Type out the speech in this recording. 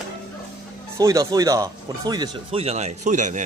ソイだ、ソイだ。これソイでしょ。ソイじゃない。ソイだよね。